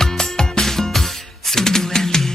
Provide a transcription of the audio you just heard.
සුදු.